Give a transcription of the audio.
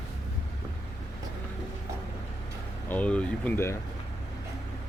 이쁜데.